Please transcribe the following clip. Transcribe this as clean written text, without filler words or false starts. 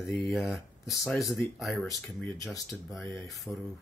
The size of the iris can be adjusted by a photo